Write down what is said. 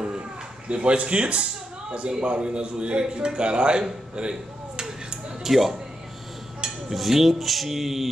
The Voice Kids, fazendo barulho na zoeira aqui do caralho. Pera aí. Aqui, ó. 20.